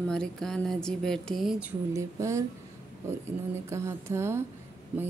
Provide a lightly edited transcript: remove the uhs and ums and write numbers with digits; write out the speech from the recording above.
हमारे कान्हा जी बैठे हैं झूले पर और इन्होंने कहा था।